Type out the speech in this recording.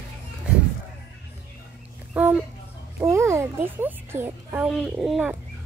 Yeah, this is cute. Not.